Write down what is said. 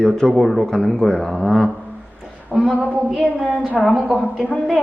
여쭤보러 가는 거야. 엄마가 보기에는 잘 아문 것 같긴 한데.